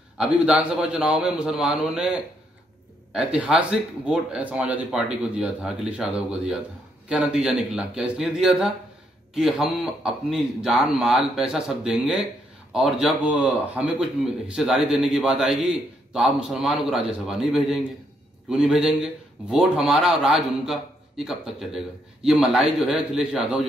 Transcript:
अभी विधानसभा चुनाव में मुसलमानों ने ऐतिहासिक वोट समाजवादी पार्टी को दिया था, अखिलेश यादव को दिया था। क्या नतीजा निकला? क्या इसलिए दिया था कि हम अपनी जान माल पैसा सब देंगे और जब हमें कुछ हिस्सेदारी देने की बात आएगी तो आप मुसलमानों को राज्यसभा नहीं भेजेंगे। क्यों नहीं भेजेंगे? वोट हमारा और राज उनका। ये कब तक चलेगा? ये मलाई जो है अखिलेश यादव।